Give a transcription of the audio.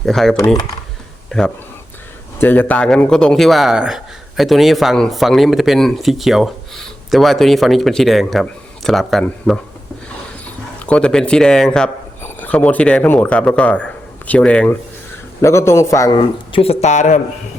คล้ายๆกับตัวนี้ นะครับ จะต่างกันก็ตรงที่ว่าไอ้ตัวนี้ฝั่งนี้มันจะเป็นสีเขียว แต่ว่าตัวนี้ฝั่งนี้จะเป็นสีแดงครับ สลับกันเนาะ ก็จะเป็นสีแดงครับข้างบนสีแดงทั้งหมดครับ แล้วก็เขียวแดง แล้วก็ตรงฝั่งชุดสตาร์ทนะครับ